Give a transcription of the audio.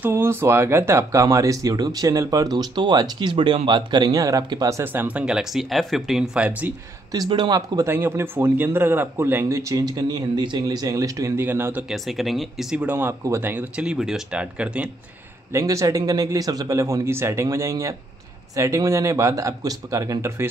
दोस्तों स्वागत है आपका हमारे इस YouTube channel पर। दोस्तों आज की इस वीडियो में बात करेंगे, अगर आपके पास है Samsung Galaxy F15 5G, तो इस वीडियो में आपको बताएंगे अपने फ़ोन के अंदर अगर आपको लैंग्वेज चेंज करनी है, हिंदी से English, English to Hindi करना हो तो कैसे करेंगे, इसी वीडियो में आपको बताएंगे। तो चलिए वीडियो स्टार्ट करते हैं। लैंग्वेज सेटिंग करने के लिए सबसे पहले फ़ोन की सेटिंग में जाएंगे आप। सेटिंग में जाने के बाद आपको इस प्रकार का इंटरफेस